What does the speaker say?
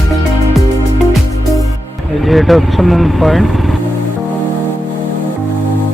এই যে এটা হচ্ছে মুন পয়েন্ট।